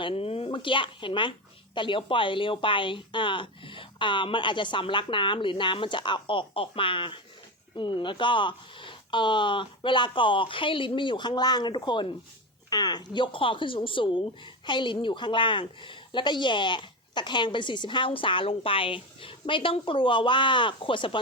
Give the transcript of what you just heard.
อนเมื่อกี้เห็นไหมแต่เหลียวปล่อยเร็วไป มันอาจจะสำลักน้ำหรือน้ำมันจะเอาออกมา แล้วก็ เวลากรอกให้ลิ้นมันอยู่ข้างล่างนะทุกคน ยกคอขึ้นสูงๆให้ลิ้นอยู่ข้างล่าง แล้วก็แหย่ตะแคงเป็น 45 องศาลงไป ไม่ต้องกลัวว่าขวดสปอน